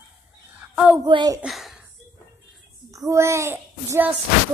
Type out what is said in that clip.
Oh, great. Great. Just